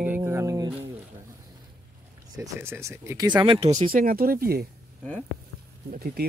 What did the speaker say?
Ikan ngene yo. Sik sik sik sik. Iki sampean dosisnya ngature piye? Heh? Nek.